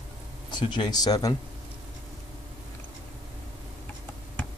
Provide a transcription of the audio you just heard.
To J7.